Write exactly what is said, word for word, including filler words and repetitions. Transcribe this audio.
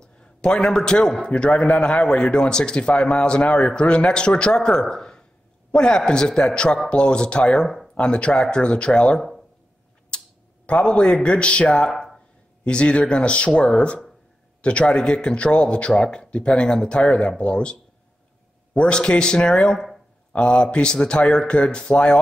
Point number two, you're driving down the highway, you're doing sixty-five miles an hour, you're cruising next to a trucker. What happens if that truck blows a tire on the tractor or the trailer? Probably a good shot. He's either gonna swerve to try to get control of the truck, depending on the tire that blows. Worst case scenario, a piece of the tire could fly off.